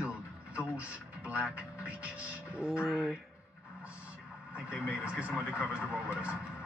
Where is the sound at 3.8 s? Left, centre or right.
Right.